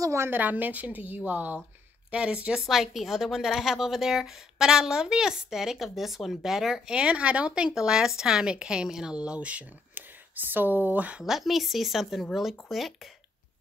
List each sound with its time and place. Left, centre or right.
0.3 s a woman's voice: right
2.0 s speech: right
2.6 s a woman's voice: centre
7.0 s a woman's voice: right
11.2 s speech: centre